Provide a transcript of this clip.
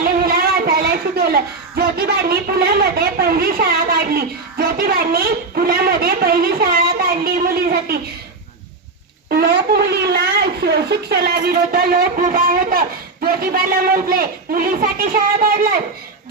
लिहायला वाचायला शिकवलं. ज्योतिबांनी पुण्यामध्ये पहिली शाळा काढली. ज्योतिबांनी पुण्यामध्ये पहिली शाळा काढली मुलीसाठी. लोक मुलींना शिक्षणाविरुद्ध लोक उभा होत. ज्योतिबांना म्हटले, मुलीसाठी शाळा काढलास.